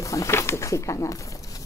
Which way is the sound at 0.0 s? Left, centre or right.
Left.